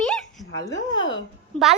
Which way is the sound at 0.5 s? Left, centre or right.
Left.